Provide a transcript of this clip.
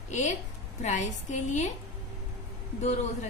एक प्राइस के लिए दो रोज।